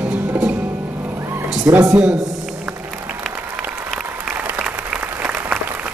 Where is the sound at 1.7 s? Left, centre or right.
Right.